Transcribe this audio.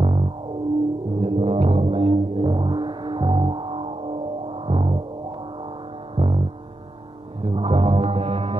The little men who bow their